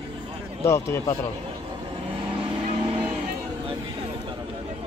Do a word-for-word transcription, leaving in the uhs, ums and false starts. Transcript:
Dă opt de patrol.